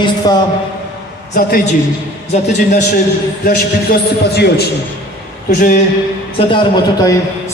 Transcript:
Państwa za tydzień nasi bydgoscy patrioci, którzy za darmo tutaj.